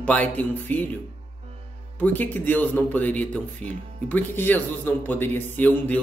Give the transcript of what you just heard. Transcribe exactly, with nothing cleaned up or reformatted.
Pai tem um filho, por que que Deus não poderia ter um filho? E por que que Jesus não poderia ser um Deus?